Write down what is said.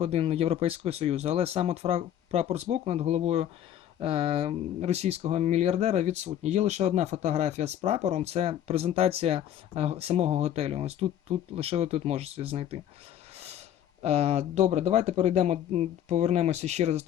Один Європейського Союзу, але сам от прапор збоку над головою російського мільярдера відсутній. Є лише одна фотографія з прапором, це презентація самого готелю. Ось тут лише тут можете знайти. Добре, давайте перейдемо, повернемося ще раз.